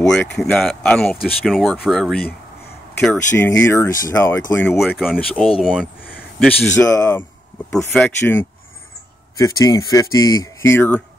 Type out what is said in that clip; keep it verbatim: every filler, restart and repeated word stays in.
Wick. Now, I don't know if this is going to work for every kerosene heater. This is how I clean the wick on this old one. This is uh, a Perfection fifteen fifty heater.